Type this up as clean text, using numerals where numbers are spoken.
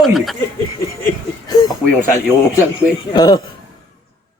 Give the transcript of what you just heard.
Ako yung. Oh.